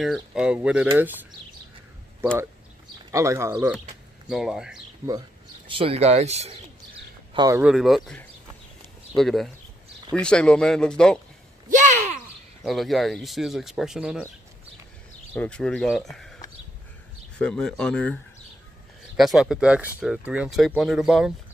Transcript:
Of what it is, but I like how I look. No lie. I'm gonna show you guys how I really look. Look at that. What you say, little man? Looks dope? Yeah! I look, yeah, you see his expression on that? It looks really got fitment under. That's why I put the extra 3M tape under the bottom.